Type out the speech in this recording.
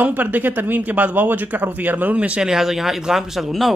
पर देखें तनवीन के बाद वाव जो कि हरूफ यरमलून में से, लिहाजा यहाँ इदगाम के साथ गुन्ना।